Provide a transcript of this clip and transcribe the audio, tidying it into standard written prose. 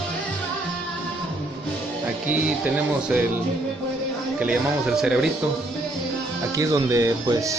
Aquí tenemos el que le llamamos el cerebrito. Aquí es donde pues